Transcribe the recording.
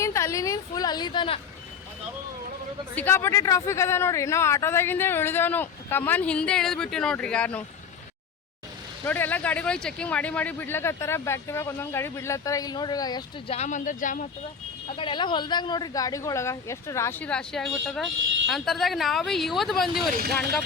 ಅಲ್ಲಿ ನಿಂತ ಫುಲ್ ಅಲ್ಲಿ ತನ ಸಿಕ್ಕಾಪಟ್ಟೆ ಟ್ರಾಫಿಕ್ ಅದ ನೋಡ್ರಿ. ನಾವು ಆಟೋದಾಗಿಂದ ಇಳಿದೇವ್, ನಾವು ಕಮಾನ್ ಹಿಂದೆ ಇಳಿದ್ ಬಿಟ್ಟಿವಿ ನೋಡ್ರಿ. ಯಾರು ನೋಡ್ರಿ, ಎಲ್ಲ ಗಾಡಿಗಳಿಗೆ ಚೆಕಿಂಗ್ ಮಾಡಿ ಮಾಡಿ ಬಿಡ್ಲಕತ್ತಾರ. Back to back ಒಂದೊಂದು ಗಾಡಿ ಬಿಡ್ಲತ್ತಾರ. ಇಲ್ಲಿ ನೋಡ್ರಿ, ಎಷ್ಟು ಜಾಮ್ ಅಂದ್ರೆ ಜಾಮ್ ಹತ್ತದ. ಆ ಕಡೆ ಎಲ್ಲ ಹೊಲ್ದಾಗ ನೋಡ್ರಿ, ಗಾಡಿಗಳಾಗ ಎಷ್ಟು ರಾಶಿ ರಾಶಿ ಆಗ್ಬಿಟ್ಟದ. ಅಂತರ್ದಾಗ ನಾವು ಭೀ ಇವತ್ತು ಬಂದೀವ್ರಿ ಗಾಣಗಾಪುರ.